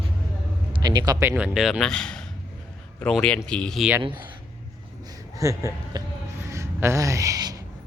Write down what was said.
อันนี้ก็เป็นเหมือนเดิมนะ โรงเรียนผีเฮี้ยน เอ้ย